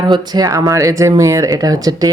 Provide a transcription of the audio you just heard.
আর হচ্ছে আমার এই যে মেয়ের এটা হচ্ছে।